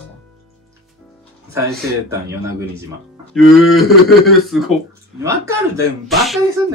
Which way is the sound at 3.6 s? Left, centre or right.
Centre.